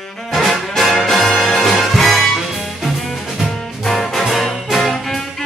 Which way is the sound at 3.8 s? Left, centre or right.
Centre.